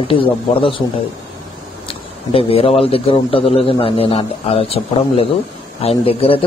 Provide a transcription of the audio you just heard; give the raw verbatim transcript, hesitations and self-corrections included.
జబర్దస్త్ ఉంటుంది. అంటే వేరే వాళ్ళ దగ్గర ఉంటుందో లేదో నేను అలా చెప్పడం లేదు, ఆయన దగ్గర అయితే.